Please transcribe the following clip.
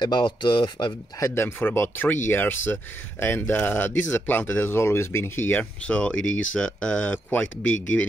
I've had them for about 3 years, and this is a plant that has always been here, so it is quite big, even.